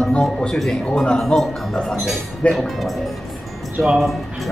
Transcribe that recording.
のご主人オーナーの神田さんです。で、奥様です。こんにちは。